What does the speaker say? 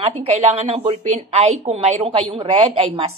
Ating kailangan ng ballpen ay kung mayroon kayong red ay mas